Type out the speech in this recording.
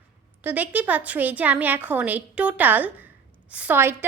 তো দেখতেই পাচ্ছ এই যে আমি এখন এই টোটাল 6টা।